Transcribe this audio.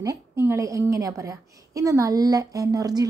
നിങ്ങൾ എങ്ങനെയാണ് പറയുക? ഇന്ന് നല്ല എനർജി.